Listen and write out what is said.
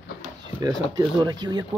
Se tivesse uma tesoura aqui, eu ia cortar.